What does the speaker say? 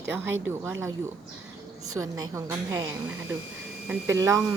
จะให้ดูว่าเราอยู่ ส่วนไหนของกำแพงนะคะ ดูมันเป็นร่อง